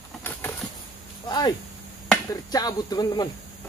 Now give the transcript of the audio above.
Wah, tercabut teman-teman.